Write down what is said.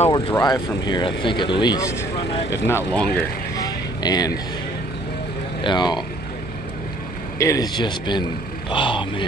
Hour drive from here, I think, at least, if not longer. And you know, it has just been, oh man.